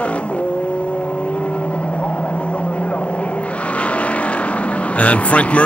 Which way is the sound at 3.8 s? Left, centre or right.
Left.